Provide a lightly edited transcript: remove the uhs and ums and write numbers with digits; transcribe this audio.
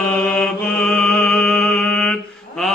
Bird.